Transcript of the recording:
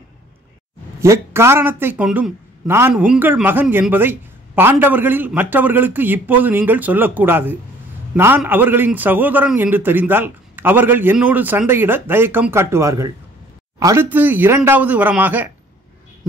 எக்காரணத்தை கொண்டும் நான் உங்கள் மகன் என்பதை பாண்டவர்களில் மற்றவர்களுக்கு இப்போது நீங்கள் சொல்லக்கூடாது. நான் அவர்களின் சகோதரன் என்று தெரிந்தால் அவர்கள் என்னோடு சண்டையிட தயக்கம் காட்டுவார்கள். அடுத்து இரண்டாவது வரமாக,